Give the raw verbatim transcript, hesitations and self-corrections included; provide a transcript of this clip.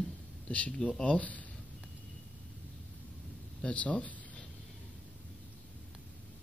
This should go off. That's off.